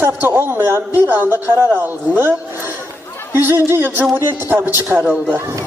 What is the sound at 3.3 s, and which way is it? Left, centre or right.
A man's voice, right.